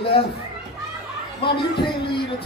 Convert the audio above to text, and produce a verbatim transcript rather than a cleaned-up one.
Left. Mama, you can't leave.